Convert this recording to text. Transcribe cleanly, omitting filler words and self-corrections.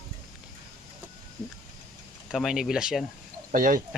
Kamay ni Bilas yan. Ay ay.